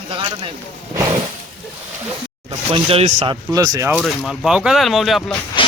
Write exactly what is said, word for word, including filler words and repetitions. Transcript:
आता पंचेचाळीस साठ प्लस आहे आवरेज माल. भाव काय झाला माऊली आपला?